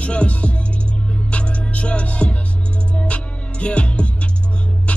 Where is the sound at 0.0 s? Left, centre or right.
Left.